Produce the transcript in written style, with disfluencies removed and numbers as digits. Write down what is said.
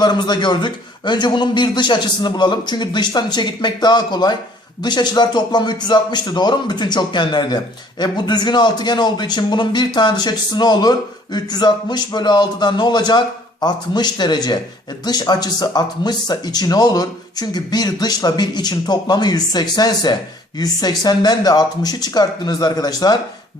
Videolarımızda gördük. Önce bunun bir dış açısını bulalım. Çünkü dıştan içe gitmek daha kolay. Dış açılar toplamı 360'tı, doğru mu bütün çokgenlerde? Bu düzgün altıgen olduğu için bunun bir tane dış açısı ne olur? 360 bölü 6'dan ne olacak? 60 derece. Dış açısı 60 ise içi ne olur? Çünkü bir dışla bir için toplamı 180 ise 180'den de 60'ı çıkarttığınızda arkadaşlar.